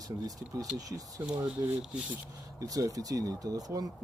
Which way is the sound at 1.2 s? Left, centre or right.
Right.